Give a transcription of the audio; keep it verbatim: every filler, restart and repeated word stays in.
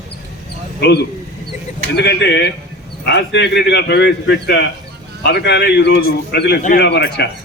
రోజు. ఎందుకంటే రాజశేఖర రెడ్డి గారు ప్రవేశపెట్టిన పథకాలే ఈరోజు ప్రజల శ్రీరామ రక్ష.